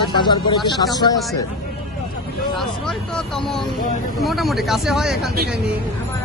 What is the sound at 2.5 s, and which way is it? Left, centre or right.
Speech, centre.